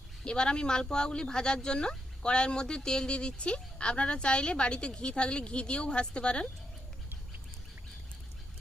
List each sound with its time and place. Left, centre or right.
0.3 s speech: centre